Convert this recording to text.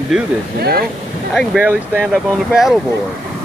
Do this, you know? I can barely stand up on the paddleboard.